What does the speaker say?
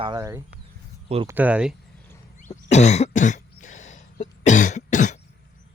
ఆగదు, అది ఉరుకుతుంది అది.